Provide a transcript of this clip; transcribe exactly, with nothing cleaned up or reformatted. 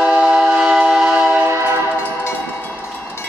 (no speech)